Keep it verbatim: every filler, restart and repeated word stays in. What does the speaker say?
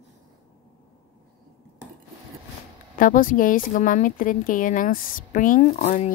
Tapos guys, gumamit rin kayo ng spring onion.